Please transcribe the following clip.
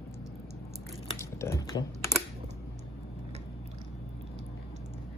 D'accord.